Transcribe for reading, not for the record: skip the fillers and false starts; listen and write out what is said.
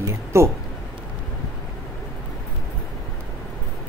તો.